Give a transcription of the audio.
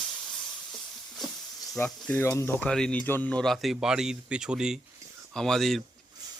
রাত্রির অন্ধকারে নিজন্য রাতে বাড়ির পেছনে আমাদের।